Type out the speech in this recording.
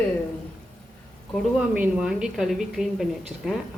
கொடுவா மீன் வாங்கி கழுவி க்ளீன் பண்ணி வச்சுருக்கேன்.